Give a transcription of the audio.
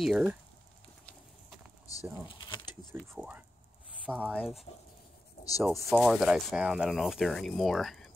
Here. So 1, 2, 3, 4, 5 so far that I found. I don't know if there are any more.